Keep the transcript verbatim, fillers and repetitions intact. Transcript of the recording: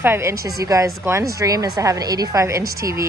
Five inches, you guys. Glenn's dream is to have an eighty-five inch T V.